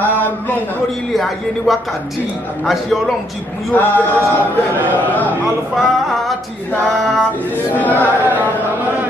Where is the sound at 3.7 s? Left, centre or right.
Left.